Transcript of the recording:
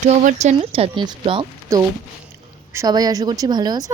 To our channel Chandni's blog. তো সবাই আশা করছি ভালো আছে।